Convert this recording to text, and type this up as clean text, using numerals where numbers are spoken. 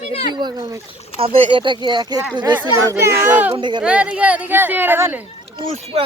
আবে এটা কি একে একটু বেশি করে করি কোনটি গেলে? এদিকে এদিকে। পুষ্পা।